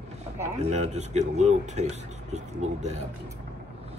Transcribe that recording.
Okay. And now just get a little taste, just a little dab.